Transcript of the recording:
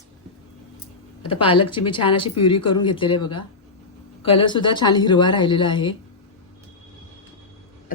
आता पालकची मी छान अशी प्युरी करून घेतलेली आहे बघा. कलर सुद्धा छान हिरवा राहिलेला आहे.